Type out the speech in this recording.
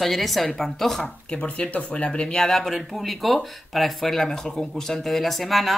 Ayer Isabel Pantoja, que por cierto fue la premiada por el público para que fuera la mejor concursante de la semana.